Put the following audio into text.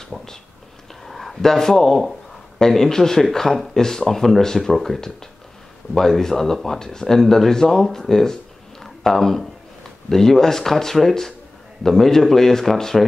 Exports. Therefore, an interest rate cut is often reciprocated by these other parties. And the result is the US cuts rates, the major players cuts rates.